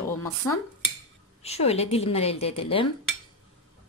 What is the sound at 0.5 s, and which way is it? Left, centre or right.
Cutlery, centre.